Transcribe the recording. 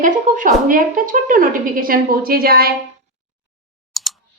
কাছে খুব সহজে একটা ছোট্ট নোটিফিকেশান পৌঁছে যায়।